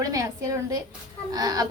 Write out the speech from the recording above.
മാക്സികളുണ്ട്.